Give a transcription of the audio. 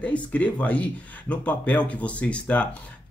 Até escreva aí no papel que você está